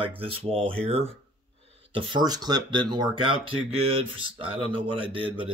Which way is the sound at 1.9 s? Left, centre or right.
Right.